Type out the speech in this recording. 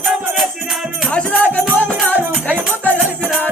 కాశీదాకా నోమినారు, కైముద్ద కలిపినారు.